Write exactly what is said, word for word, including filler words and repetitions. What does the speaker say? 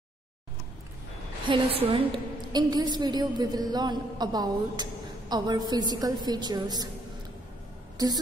Hello student, in this video we will learn about our physical features. This